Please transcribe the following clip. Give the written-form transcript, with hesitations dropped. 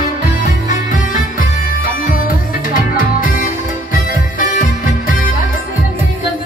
(no speech)